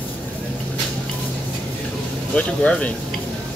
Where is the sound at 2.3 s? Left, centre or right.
Centre.